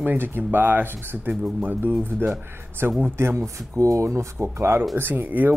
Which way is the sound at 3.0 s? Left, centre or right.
Right.